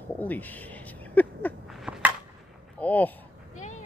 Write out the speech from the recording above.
Holy shit. Oh.